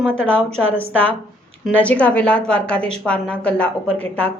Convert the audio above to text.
તળાવ ચાર રસ્તા નજીક આવેલા દ્વારકાધીશ પાનના ગલ્લા ઉપર કેટલાક